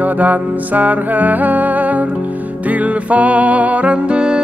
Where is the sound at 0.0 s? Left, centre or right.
Right.